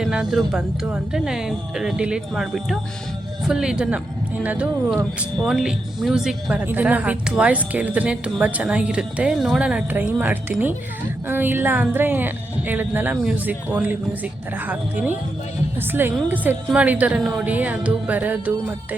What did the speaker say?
ಏನಾದರೂ ಬಂತು ಅಂದರೆ ನಾನು ಡಿಲೀಟ್ ಮಾಡಿಬಿಟ್ಟು ಫುಲ್ ಇದನ್ನು ಏನದು ಓನ್ಲಿ ಮ್ಯೂಸಿಕ್ ಬರೋ ಇದನ್ನು ವಿತ್ ವಾಯ್ಸ್ ಕೇಳಿದ್ರೆ ತುಂಬ ಚೆನ್ನಾಗಿರುತ್ತೆ. ನೋಡೋಣ, ಟ್ರೈ ಮಾಡ್ತೀನಿ. ಇಲ್ಲ ಅಂದರೆ ಹೇಳಿದ್ನಲ್ಲ, music, only music ಥರ ಹಾಕ್ತೀನಿ. ಅಸಲು ಹೆಂಗೆ ಸೆಟ್ ಮಾಡಿದ್ದಾರೆ ನೋಡಿ, ಅದು ಬರೋದು ಮತ್ತು.